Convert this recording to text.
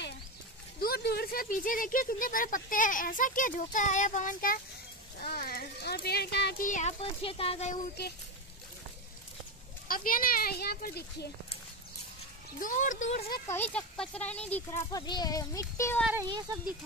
दूर दूर से पीछे देखिए कितने बड़े पत्ते हैं। ऐसा क्या झोंका आया पवन का और पेड़ का कि यहाँ पर खेत आ गए उड़ के। अब ये ना यहाँ पर देखिए दूर दूर से कहीं कचरा नहीं दिख रहा, पर ये मिट्टी और ये सब दिख।